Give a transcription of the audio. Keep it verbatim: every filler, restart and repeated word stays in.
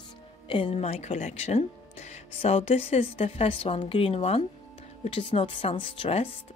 In my collection. So this is the first one, green one, which is not sun stressed.